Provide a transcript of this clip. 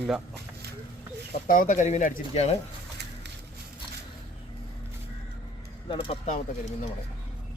ഇല്ല. 10ാമത്തെ കരിമീൻ അടിച്ചിരിക്കുകയാണ്. ഇതാണ് 10ാമത്തെ കരിമീൻ നമ്മുടെ.